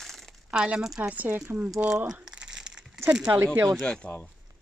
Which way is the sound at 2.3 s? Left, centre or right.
Centre.